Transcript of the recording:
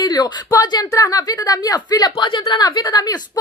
Pode entrar na vida da minha filha, pode entrar na vida da minha esposa.